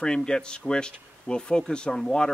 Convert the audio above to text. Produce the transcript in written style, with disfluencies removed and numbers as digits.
Frame gets squished. We'll focus on water.